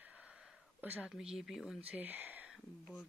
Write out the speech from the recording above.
और साथ में ये भी उनसे बोल।